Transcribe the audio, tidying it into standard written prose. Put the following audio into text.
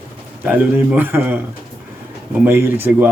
Lalo na yung mga mahilig sa.